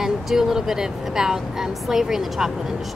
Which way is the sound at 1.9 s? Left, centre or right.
Centre.